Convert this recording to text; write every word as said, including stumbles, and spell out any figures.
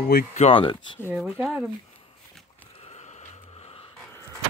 We got it. Yeah, we got him.